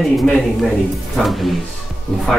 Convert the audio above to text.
Many, many, many companies. We find.